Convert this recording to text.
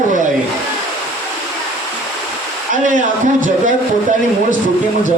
હોય અને આખું જગત પોતાની મૂળ સ્થિતિમાં.